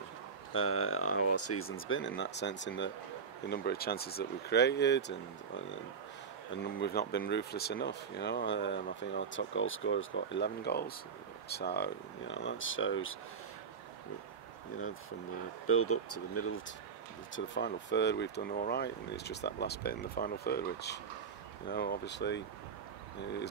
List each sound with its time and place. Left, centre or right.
0.5 s speech: left
15.6 s speech: left
17.6 s speech: centre